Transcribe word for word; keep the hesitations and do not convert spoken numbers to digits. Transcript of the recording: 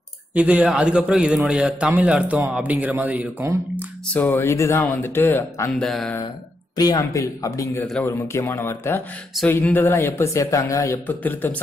இது அதுக்கப்புறம் இதனுடைய தமிழ் அர்த்தம் அப்படிங்கிற மாதிரி இருக்கும். ஸோ இதுதான் வந்துட்டு அந்த ப்ரீஆம்பிள் அப்படிங்கிறதுல ஒரு முக்கியமான வார்த்தை. ஸோ இந்த இதெல்லாம் எப்போ சேர்த்தாங்க, எப்போ திருத்தம்.